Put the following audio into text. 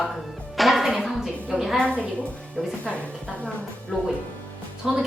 그 대학생의 상징. 여기 하얀색이고 여기 색깔 이렇게 딱 있고 로고 있고. 저는.